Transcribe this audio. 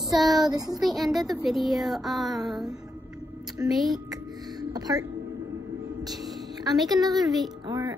So this is the end of the video. Make a part. I'll make another video, or.